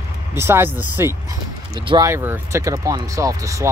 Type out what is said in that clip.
Besides the seat, the driver took it upon himself to swap.